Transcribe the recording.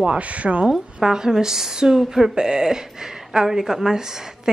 Washroom. Bathroom is super big. I already got my thing.